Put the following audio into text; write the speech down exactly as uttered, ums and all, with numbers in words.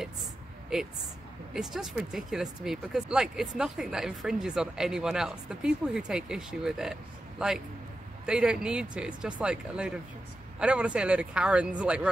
It's, it's, it's just ridiculous to me because like it's nothing that infringes on anyone else. The people who take issue with it, like, they don't need to. It's just like a load of, I don't want to say a load of Karens like.